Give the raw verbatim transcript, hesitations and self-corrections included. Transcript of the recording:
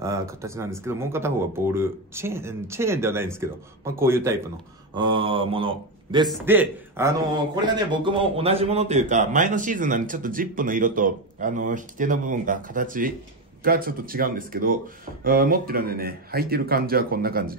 あ形なんですけど、もう片方はボール、チェーン、チェーンではないんですけど、まあ、こういうタイプのものです。で、あのー、これがね、僕も同じものというか、前のシーズンなんでちょっとジップの色と、あのー、引き手の部分が形がちょっと違うんですけど、あ持ってるんでね、履いてる感じはこんな感じ。